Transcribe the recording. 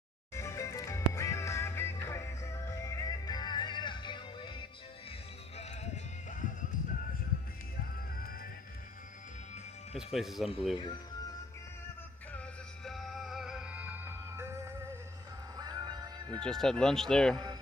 This place is unbelievable. We just had lunch there.